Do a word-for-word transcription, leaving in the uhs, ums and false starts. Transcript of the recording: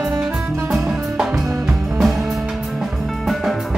(no speech)